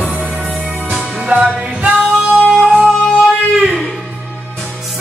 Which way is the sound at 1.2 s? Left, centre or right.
Right.